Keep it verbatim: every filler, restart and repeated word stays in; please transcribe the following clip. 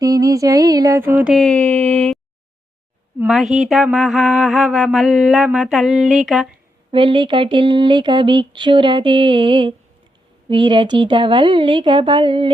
శైలసుతే. మహిత మహాహవ మల్లమ తల్లిక వెల్లికటిల్లిక భిక్షురతే విరచిత వల్లిక పల్లి.